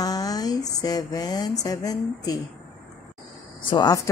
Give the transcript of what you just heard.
I-770. So after